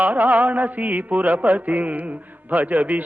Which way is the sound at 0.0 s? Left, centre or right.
Right.